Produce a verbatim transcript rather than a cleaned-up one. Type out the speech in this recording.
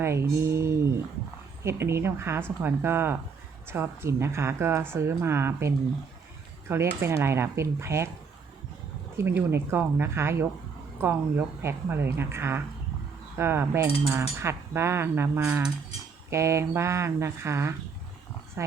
นี่ เห็ดอันนี้นะคะสุพรก็ชอบกินนะคะ ก็ซื้อมาเป็น เขาเรียกเป็นอะไรล่ะ เป็นแพ็ค ที่มันอยู่ในกล่องนะคะ ยกกล่องยกแพ็คมาเลยนะคะ ก็แบ่งมาผัดบ้างนะมาแกงบ้างนะคะ ใส่